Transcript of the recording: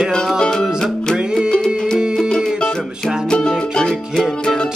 All those upgrades from a shiny electric head down.